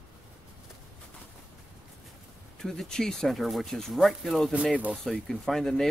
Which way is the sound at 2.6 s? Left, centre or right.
Centre.